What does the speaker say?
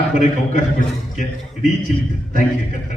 ಬರೋಕ್ಕೆ ಅವಕಾಶ ಕೊಡೋದಕ್ಕೆ ಇಡೀ ಚಿಲಿಕ Thank you.